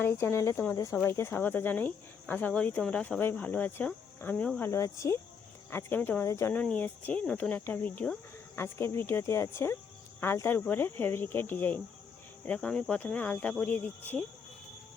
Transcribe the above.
এই চ্যানেলে তোমাদের সবাইকে স্বাগত জানাই। আশা করি তোমরা সবাই ভালো আছো, আমিও ভালো আছি। আজকে আমি তোমাদের জন্য নিয়ে এসেছি নতুন একটা ভিডিও। আজকের ভিডিওতে আছে আলতার উপরে ফেব্রিকের ডিজাইন। দেখো, আমি প্রথমে আলতা পরিয়ে দিচ্ছি।